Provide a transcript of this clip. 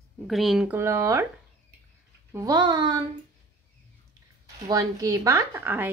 Green colour 1, 1 के बाद।